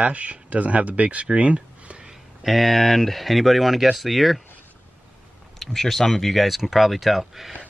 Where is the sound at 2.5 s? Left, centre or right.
Centre.